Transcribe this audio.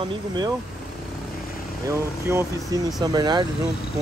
Amigo meu, eu tinha uma oficina em São Bernardo junto com